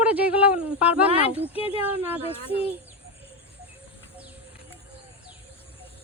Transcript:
করে যেগুলো পারবা না। ঢুকে যাও না বেশি।